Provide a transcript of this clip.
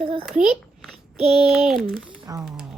Squid Game อ๋อ